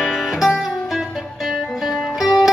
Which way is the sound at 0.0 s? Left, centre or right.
Centre.